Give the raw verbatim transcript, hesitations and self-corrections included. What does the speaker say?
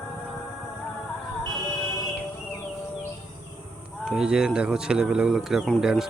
তো এই যে দেখো ছেলেপেলেগুলো কীরকম ড্যান্স।